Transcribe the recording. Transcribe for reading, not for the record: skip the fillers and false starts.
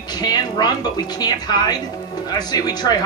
Can run, but we can't hide. I say we try.